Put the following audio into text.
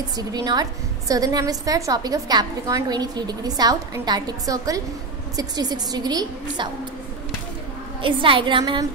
Degree north, southern hemisphere, Tropic of Capricorn 23 degree south, Antarctic Circle 66 degree south. इस diagram में हम